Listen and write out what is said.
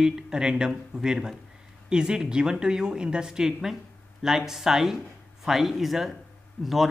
Random variable. Is it given to you in the statement? Like psi, phi is a normal.